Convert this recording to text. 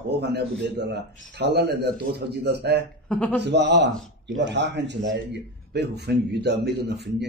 盒饭了不得的了，他那来再多炒几道菜，是吧？啊，就把他喊起来，背后分鱼的，每个人分点。